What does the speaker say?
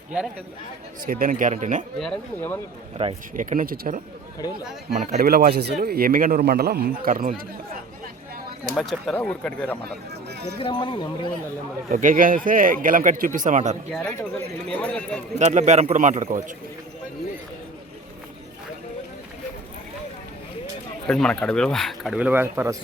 సేద్యానికి గ్యారంటీనా? రైట్. ఎక్కడి నుంచి వచ్చారు? మన కడివిల వాసస్సులు, ఎమ్మిగనూరు మండలం, కర్నూలు జిల్లా. నెంబర్ చెప్తారా? ఊరు కడిగి రమ్మంటారు? ఓకే, అయితే గెలం కట్టి చూపిస్తామంటారు. దాంట్లో బేరం కూడా మాట్లాడుకోవచ్చు. ఫ్రెండ్స్, మన కడివిల వ్యాపారస్తులు.